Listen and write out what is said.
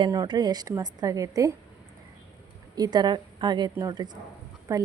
ನೋಡಿರಿ ಎಷ್ಟು ಮಸ್ತಾಗೈತಿ. ಈ ಥರ ಆಗೈತೆ ನೋಡಿರಿ ಪಲ್ಯ.